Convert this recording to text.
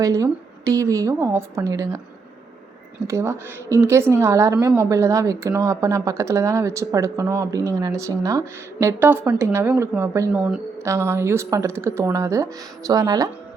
மொபைலையும் டிவியையும் of பண்ணிவிடுங்க. ஓகேவா? In case நீங்கள் அலாரமே மொபைலில் தான் வைக்கணும், அப்போ நான் பக்கத்தில் தான் வச்சு படுக்கணும் அப்படின்னு நீங்கள் நினச்சிங்கன்னா நெட் ஆஃப் பண்ணிட்டீங்கனாவே உங்களுக்கு மொபைல் யூஸ் பண்ணுறதுக்கு தோணாது. ஸோ அதனால்.